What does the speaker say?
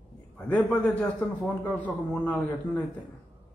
పదే పదే చేస్తున్న ఫోన్ కాల్స్ ఒక 3-4 అటెండ్ అయితే.